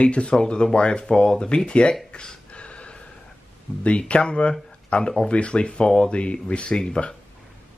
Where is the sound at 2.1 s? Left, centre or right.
Centre.